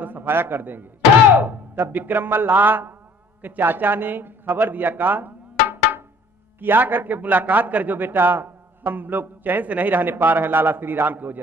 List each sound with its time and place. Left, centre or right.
0.0 s a man's voice: right